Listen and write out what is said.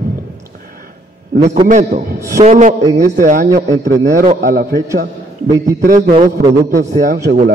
Les comento, solo en este año, entre enero a la fecha, 23 nuevos productos se han regularizado.